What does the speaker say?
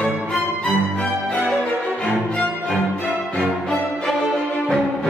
(no speech)